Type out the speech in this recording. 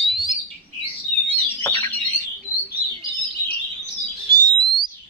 (no speech)